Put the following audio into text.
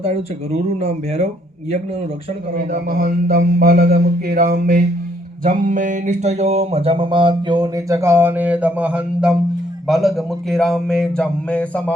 બતાવ્યું છે કે રૂરુ નામ ભૈરવ યજ્ઞનું રક્ષણ કરવા મહંતમ બલગમુકિરામે જમ્મે નિષ્ઠયો મજમમાત્યો નિચકાને દમહંતમ બલગમુકિરામે જમ્મે સમા.